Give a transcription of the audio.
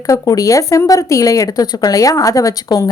இருக்கக்கூடிய செம்பருத்தி இலை எடுத்து வச்சுக்கோங்க இல்லையா, அதை வச்சுக்கோங்க.